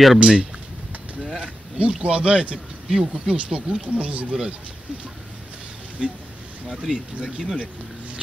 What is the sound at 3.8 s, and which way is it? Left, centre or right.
Speech, right.